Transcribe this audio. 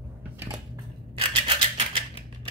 (no speech)